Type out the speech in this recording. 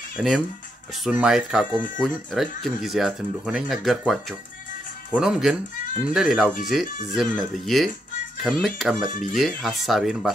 እኔም እርሱን ማየት ካቆምኩኝ ረጅም ጊዜያት እንደሆነኝ ነገርኳቸው። ሆኖም ግን እንደ ሌላው ጊዜ ዝም ብዬ ከምቀመጥ ብዬ ሐሳቤን።